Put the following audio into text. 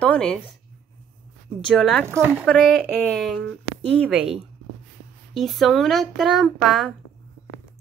Yo las compré en eBay y son una trampa.